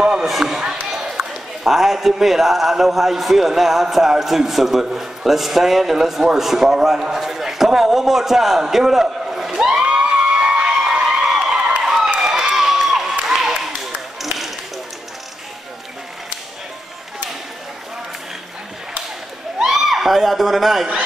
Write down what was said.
Promise you. I have to admit, I know how you feel now. I'm tired too. So, but let's stand and let's worship, all right? Come on, one more time. Give it up. How y'all doing tonight?